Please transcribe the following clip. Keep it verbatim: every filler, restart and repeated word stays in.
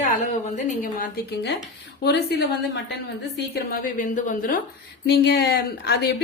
அளவை வந்து நீங்க மாத்திக்குங்க. ஒரு சில வந்து மட்டன் வந்து சீக்கிரமாவே வெந்து வந்துடும். நீங்க அது எப்படி.